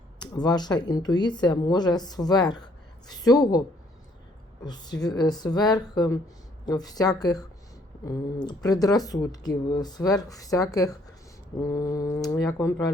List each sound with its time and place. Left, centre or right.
0.2 s speech: centre
4.6 s speech: centre